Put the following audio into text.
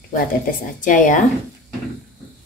Dua tetes aja ya.